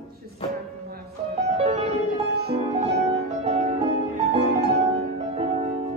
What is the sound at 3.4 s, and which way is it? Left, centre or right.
Music, right.